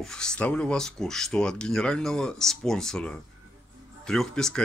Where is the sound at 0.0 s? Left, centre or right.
Centre.